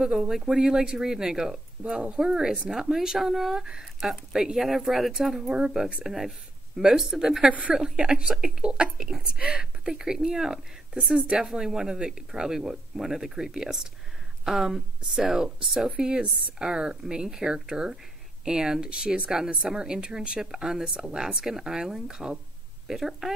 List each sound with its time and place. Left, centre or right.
0.0 s speech: centre